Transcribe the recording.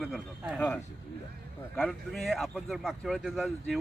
करतात. कारण तुम्ही आपण जर मागच्या वेळी त्याचा.